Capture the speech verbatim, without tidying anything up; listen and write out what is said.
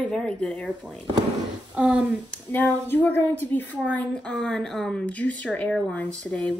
Very good airplane. Um, now, you are going to be flying on um, Juicer Airlines today.